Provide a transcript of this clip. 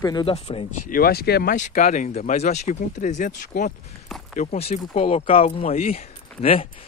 Pneu da frente. Eu acho que é mais caro ainda, mas eu acho que com 300 conto eu consigo colocar um aí, né?